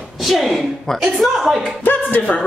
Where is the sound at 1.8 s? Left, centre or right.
Left.